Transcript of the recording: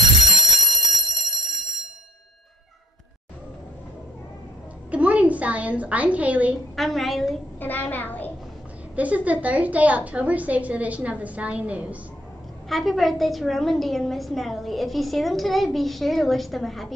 Good morning, Stallions. I'm Kaylee. I'm Riley. And I'm Allie. This is the Thursday, October 6th edition of the Stallion News. Happy birthday to Roman D and Miss Natalie. If you see them today, be sure to wish them a happy